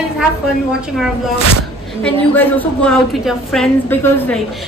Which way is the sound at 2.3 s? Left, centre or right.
Centre.